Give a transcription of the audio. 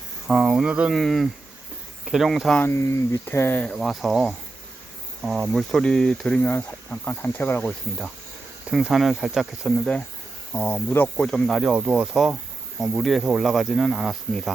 오늘은 계룡산 밑에 와서 물소리 들으며 잠깐 산책을 하고 있습니다. 등산을 살짝 했었는데 무덥고 좀 날이 어두워서 무리해서 올라가지는 않았습니다.